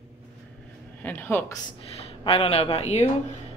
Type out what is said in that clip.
And hooks. I don't know about you.